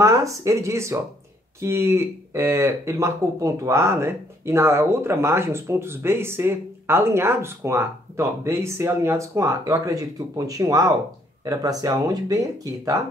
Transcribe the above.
Mas ele disse, ó, que ele marcou o ponto A, né? E na outra margem os pontos B e C alinhados com A. Então, ó, B e C alinhados com A. Eu acredito que o pontinho A, ó, era para ser aonde? Bem aqui, tá?